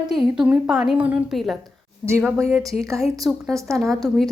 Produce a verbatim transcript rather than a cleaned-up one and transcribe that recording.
ती तुम्ही पाणी म्हणून पिलात. जीवा भैयाची काहीच चूक नसताना तुम्ही.